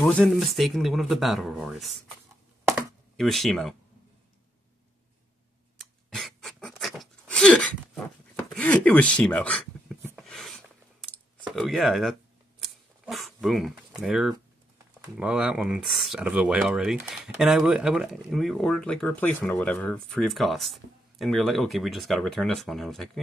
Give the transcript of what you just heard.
It wasn't mistakenly one of the Battleroars. It was Shimo. It was Shimo. So yeah, that... Boom. There... Well, that one's out of the way already. And we ordered like a replacement or whatever, free of cost. And we were like, okay, we just gotta return this one. I was like,